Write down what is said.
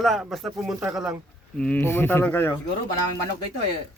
Wala, basta pumunta ka lang. Pumunta lang kayo. Siguro maraming manok dito eh.